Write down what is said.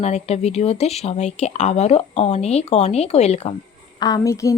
আরেকটা ভিডিওতে সবাইকে আবারও অনেক অনেক welcome. আমি কিন্তু।